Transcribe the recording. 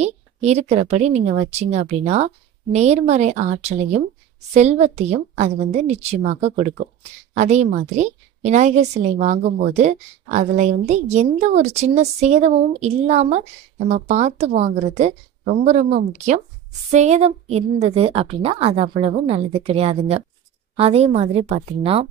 இருக்கிறபடி நீங்கள் வச்சிங்க அப்படின்னா நேர்மறை ஆற்றலையும் செல்வத்தையும் அது வந்து நிச்சயமாக கொடுக்கும். அதே மாதிரி விநாயகர் சிலை வாங்கும்போது அதில் வந்து எந்த ஒரு சின்ன சேதமும் இல்லாமல் நம்ம பார்த்து வாங்குறது ரொம்ப ரொம்ப முக்கியம். சேதம் இருந்தது அப்படின்னா அது அவ்வளவு நல்லது கிடையாதுங்க. அதே மாதிரி பார்த்திங்கன்னா.